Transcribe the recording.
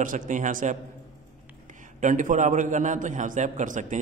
कर सकते हैं। यहाँ से आप 24 आवर का करना है तो यहाँ से आप कर सकते हैं।